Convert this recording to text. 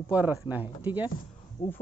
ऊपर रखना है, ठीक है।